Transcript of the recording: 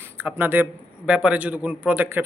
আপনাদের ব্যাপারে যদি কোনো পদক্ষেপ।